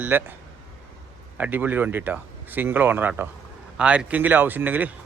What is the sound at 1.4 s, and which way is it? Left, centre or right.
Speech, centre.